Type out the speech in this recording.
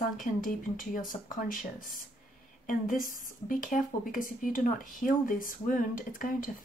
Sunken deep into your subconscious. And this, be careful, because if you do not heal this wound, it's going to